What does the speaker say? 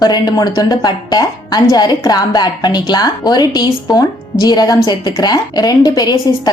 ஒரு 2-3 துண்டு பட்டை, 5-6 கிராம்பு ஆட் பண்ணிக்கலாம். 1 டீஸ்பூன் ஜீரகம் சேர்த்துக்கிறேன். 2 பெரிய சைஸ்.